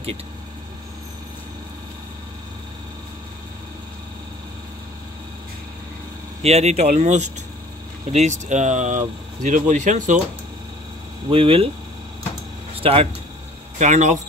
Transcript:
It. Here it almost reached zero position, so we will start turn off.